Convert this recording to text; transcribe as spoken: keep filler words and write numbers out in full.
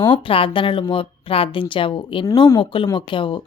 ప్రార్థనలు మొ ప్రార్థించావు, ఎన్నో మొక్కులు మొక్కావు.